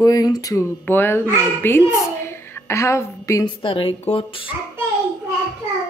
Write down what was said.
Going to boil my beans. I have beans that I got.